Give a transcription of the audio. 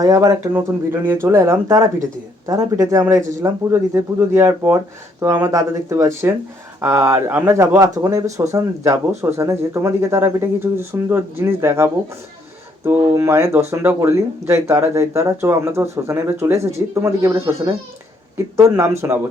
তাই আবার একটা নতুন ভিডিও নিয়ে চলে এলাম তারাপীঠেতে। তারাপীঠেতে আমরা এসেছিলাম পুজো দিতে। পুজো দেওয়ার পর তো আমার দাদা দেখতে পাচ্ছেন, আর আমরা যাবো এতক্ষণ এবার শ্মশান যাবো। শ্মশানে যে তোমাদেরকে তারাপীঠে কিছু কিছু সুন্দর জিনিস দেখাবো। তো মায়ের দর্শনটাও করলি। যাই তারা যাই তারা। চো আমরা তো শ্মশানে এবার চলে এসেছি। তোমাদেরকে এবারে শ্মশানে কীর্তন নাম শোনাবো।